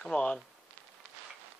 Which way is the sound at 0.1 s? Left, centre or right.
Left.